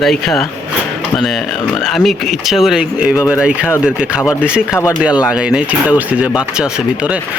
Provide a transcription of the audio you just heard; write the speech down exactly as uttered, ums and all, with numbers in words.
রাইখা মানে মানে আমি ইচ্ছা করে এইভাবে রাইখা ওদেরকে খাবার দিছি, খাবার দেওয়ার লাগাই নাই। চিন্তা করছি যে বাচ্চা আছে ভিতরে।